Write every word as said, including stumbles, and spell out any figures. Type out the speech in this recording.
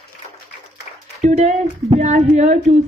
Today we are here to